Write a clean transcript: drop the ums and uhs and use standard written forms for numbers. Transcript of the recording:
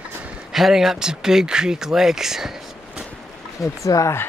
Heading up to Big Creek Lakes. It's